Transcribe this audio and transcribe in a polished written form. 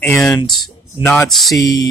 and not see